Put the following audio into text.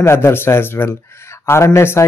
And others as well. RNSI